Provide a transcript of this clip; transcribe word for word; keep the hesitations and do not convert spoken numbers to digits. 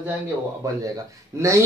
जाएंगे वो बन जाएगा। नहीं।